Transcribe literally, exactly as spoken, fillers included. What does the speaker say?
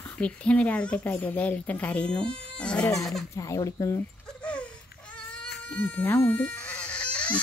പിറ്റേന്ന് രാവിലത്തെ കാര്യം, എല്ലാവരും കരയുന്നു, ഓരോ ചായ കുടിക്കുന്നു, എല്ലാം ഉണ്ട്.